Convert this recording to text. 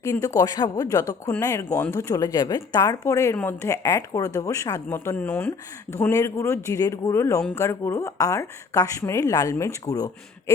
কিন্তু কষাবো যতক্ষণ না এর গন্ধ চলে যাবে। তারপরে এর মধ্যে অ্যাড করে দেবো স্বাদ মতো নুন, ধনের গুঁড়ো, জিরের গুঁড়ো, লঙ্কার গুঁড়ো আর কাশ্মীরি লাল মির্চ গুঁড়ো।